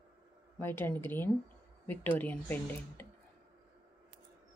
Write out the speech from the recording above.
White and green Victorian pendant.